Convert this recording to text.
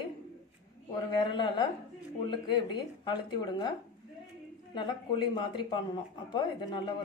ஒரு விரலால் உள்ளுக்கு இப்படி அழுத்தி விடுங்க. நல்லா குழி மாதிரி பண்ணணும். அப்போ இது நல்லா.